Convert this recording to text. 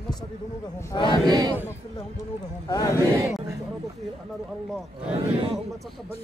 موسى بذنوبهم. آمين. اللهم اغفر لهم ذنوبهم. آمين. تعرض فيه الأعمال على الله. اللهم تقبل.